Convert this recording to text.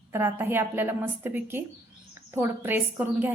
तर आता हे आपल्याला मस्तपैकी थोडं प्रेस करून घ्यायचं.